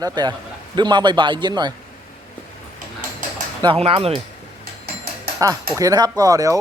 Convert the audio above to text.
แล้วแต่หรือมาบ่ายๆเย็นหน่อย หน้าห้องน้ำเลย อ่ะโอเคนะครับก็เดี๋ยว